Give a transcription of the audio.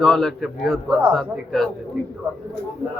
দল একটা বৃহৎ গণতান্ত্রিক রাজনৈতিক দল।